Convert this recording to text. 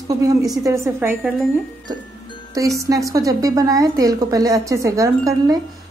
इसको भी हम इसी तरह से फ्राई कर लेंगे। तो इस स्नैक्स को जब भी बनाएं तेल को पहले अच्छे से गर्म कर लें।